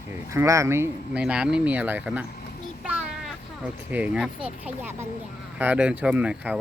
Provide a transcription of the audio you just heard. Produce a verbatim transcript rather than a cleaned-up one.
ข้างล่างนี้ในน้ำนี่มีอะไรคะนะ มีปลาค่ะ โอเคงั้น กับเศษขยะบางอย่าง พาเดินชมหน่อยค่ะ